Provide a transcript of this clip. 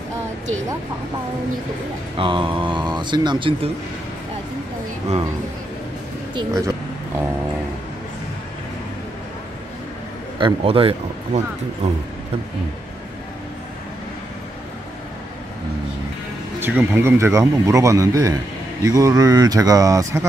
Chị đó khoảng bao nhiêu tuổi ạ? Sinh năm 94? À, 94. Chị người Em ở đây 한번 em. 지금 방금 제가 한번 물어봤는데 이거를 제가 사가.